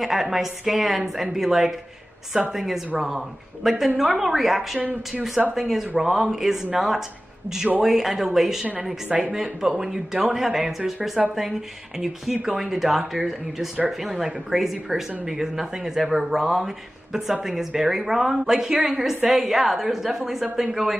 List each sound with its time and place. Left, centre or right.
0.0 s speech: centre
4.7 s speech: right
5.5 s speech: centre
12.4 s speech: centre